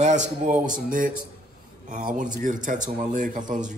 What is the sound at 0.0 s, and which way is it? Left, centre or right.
Speech, right.